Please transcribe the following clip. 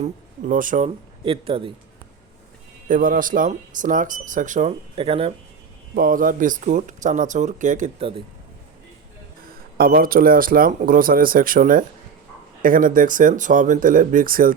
Lotion ইত্যাদি। এবার আসলাম snacks section. এখানে পাওয়া যায় বিস্কুট, চানাচুর, কেক ইত্যাদি। আবার চলে আসলাম গ্রোসারি সেকশনে। এখানে দেখছেন সয়াবিন তেলের বিগ সেল।